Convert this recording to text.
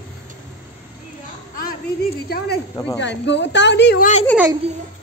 À, đi đi gửi cháu đây. Dạ vâng. Gỗ tao đi ngoài thế này.